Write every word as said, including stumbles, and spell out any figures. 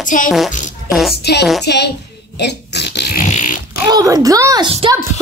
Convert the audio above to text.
Tay, it's Tay Tay, it's. Oh my gosh, stop.